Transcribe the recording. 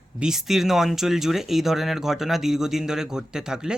বিস্তীর্ণ অঞ্চল জুড়ে এই ধরনের ঘটনা দীর্ঘদিন ধরে ঘটতে থাকলে।